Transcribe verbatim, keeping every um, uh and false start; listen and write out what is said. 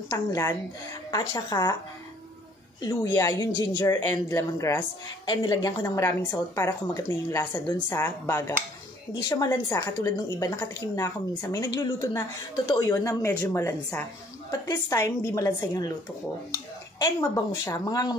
Tanglad at saka luya, yung ginger and lemongrass. And nilagyan ko ng maraming salt para kumagat na yung lasa dun sa baga. Hindi siya malansa, katulad ng iba. Nakatikim na ako minsan. May nagluluto na, totoo yun, na medyo malansa. But this time, hindi malansa yung luto ko. And mabango siya. Mga